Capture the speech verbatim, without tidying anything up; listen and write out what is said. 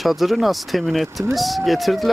Çadırı nasıl temin ettiniz? Getirdiler.